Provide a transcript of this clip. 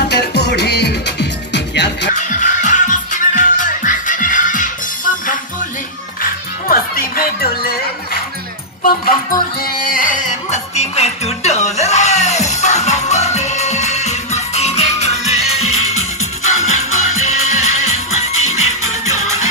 ओढ़े क्या बम बम बोले मस्ती में डोले, बम बम बोले मस्ती में तू डोले। बम बम बोले। मस्ती में डोले, बम बम बोले मस्ती में तू डोले।